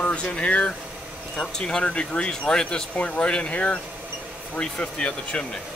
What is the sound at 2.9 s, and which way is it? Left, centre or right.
Speech, left.